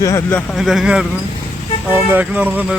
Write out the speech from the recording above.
അല്ല, എന്റെ അനിയനായിരുന്നു. അവൻ ബാക്കിൽ നടന്നിട്ടുണ്ടായിരുന്നു.